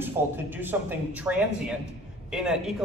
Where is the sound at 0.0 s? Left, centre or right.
Centre.